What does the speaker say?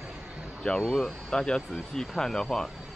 假如大家仔细看的话，